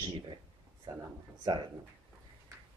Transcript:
Žive sa nama zajedno.